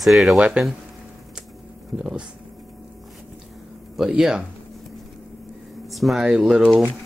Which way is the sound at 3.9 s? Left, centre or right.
Centre.